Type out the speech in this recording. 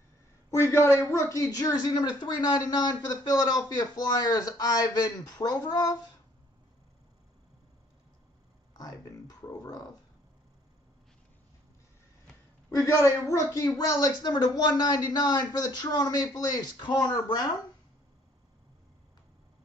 We've got a rookie jersey number 399 for the Philadelphia Flyers, Ivan Provorov. Ivan Provorov. We've got a rookie relics number to 199 for the Toronto Maple Leafs, Connor Brown.